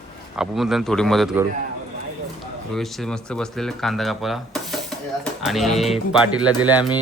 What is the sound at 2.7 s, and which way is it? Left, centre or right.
A man's voice, centre.